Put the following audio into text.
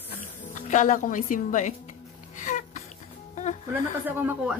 Akala ko may simba eh. Wala na kasi ako makuha.